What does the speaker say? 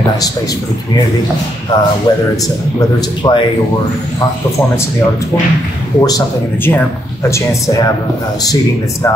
Nice space for the community, whether it's a play or a performance in the auditorium or something in the gym, a chance to have seating that's not.